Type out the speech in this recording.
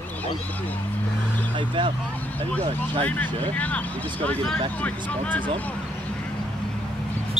Hey Val, have you got a change shirt? We just got to get it back to get the sponsors on.